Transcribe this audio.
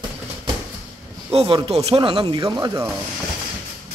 또 바로 또 손 안 하면 네가 맞아.